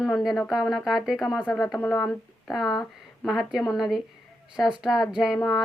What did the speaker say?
నొందెను. కావున కార్తీక మాస వ్రతములో అంత మహత్యమున్నది. షష్ఠాధ్యాయము.